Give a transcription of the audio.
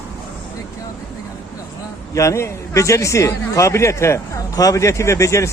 Zeka değil de yani biraz daha Yani becerisi, kabiliyet he. Kabiliyeti ve becerisi.